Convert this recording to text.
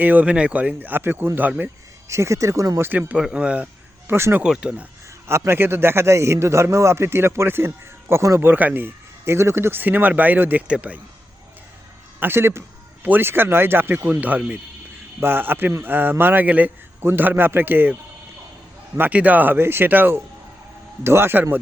এই অভিনয় করেন, আপনি কোন ধর্মের, সেক্ষেত্রে কোনো মুসলিম প্রশ্ন করতো না। আপনাকে তো দেখা যায় হিন্দু ধর্মেও আপনি তিলক পরেছেন, কখনো বোরকা নিয়ে। এগুলো কিন্তু সিনেমার বাইরেও দেখতে পাই। আসলে পরিষ্কার নয় যে আপনি কোন ধর্মের, বা আপনি মারা গেলে কোন ধর্মে আপনাকে মাটি দেওয়া হবে সেটাও ধোঁয়াশার মধ্যে।